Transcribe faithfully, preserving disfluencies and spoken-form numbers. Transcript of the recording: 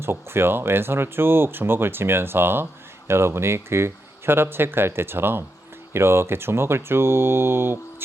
좋고요. 왼손을 쭉 주먹을 쥐면서 여러분이 그 혈압 체크할 때처럼 이렇게 주먹을 쭉.